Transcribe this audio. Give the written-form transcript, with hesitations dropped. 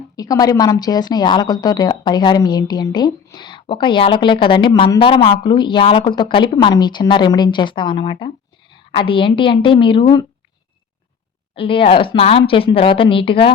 ఇక మరి మనం చేసిన యాలకులతో పరిహారం ఏంటి అంటే, ఒక యాలకులే కదండి, మందారం ఆకులు యాలకులతో కలిపి మనం ఈ చిన్న రెమెడీని చేస్తామన్నమాట. అది ఏంటి అంటే, మీరు స్నానం చేసిన తర్వాత నీట్గా